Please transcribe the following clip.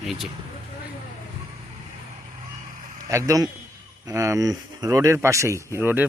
এই যে একদম রোডের পাশেই, রোডের।